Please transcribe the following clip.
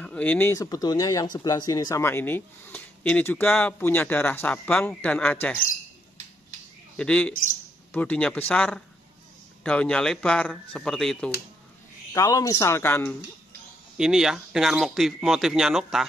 Ini sebetulnya yang sebelah sini sama ini. Ini juga punya darah Sabang dan Aceh. Jadi bodinya besar, daunnya lebar, seperti itu. Kalau misalkan ini ya dengan motifnya nokta.